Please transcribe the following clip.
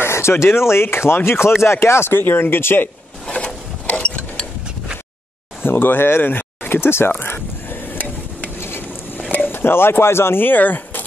So it didn't leak. As long as you close that gasket, you're in good shape. Then we'll go ahead and get this out. Now likewise on here,